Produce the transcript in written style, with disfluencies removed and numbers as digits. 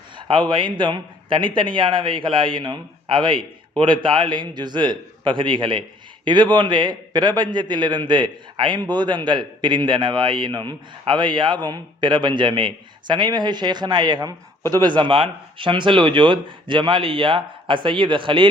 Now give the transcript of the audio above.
அவ்வைந்தும் தனித்தனியானவைகளாயினும் அவை ஒரு தாளின் ஜுசு பகுதிகளே. இதுபோன்றே பிரபஞ்சத்திலிருந்து ஐம்பூதங்கள் பிரிந்தனவாயினும் அவை யாவும் பிரபஞ்சமே. சங்கைமிகு ஷேഖநாயகம் குதுபு ஜமான் ஷம்சுல் உஜூத் ஜமாலியா அசையீத் கலீல்.